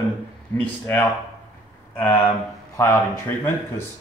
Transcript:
Mist out part in treatment, because